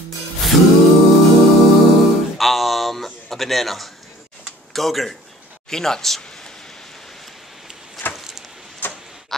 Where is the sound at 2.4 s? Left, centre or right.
Centre.